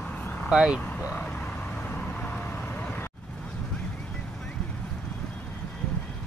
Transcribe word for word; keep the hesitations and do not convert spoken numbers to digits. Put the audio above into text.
Wide ball.